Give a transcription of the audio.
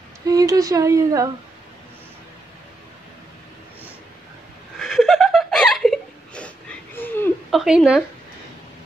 Ito siya, yun oh. Okay na.